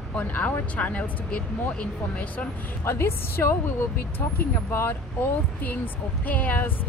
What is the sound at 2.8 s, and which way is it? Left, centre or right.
A woman's voice, left.